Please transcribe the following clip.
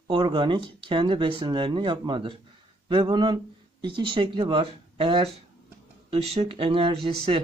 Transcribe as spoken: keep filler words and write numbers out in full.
Organik kendi besinlerini yapmadır. Ve bunun iki şekli var. Eğer ışık enerjisi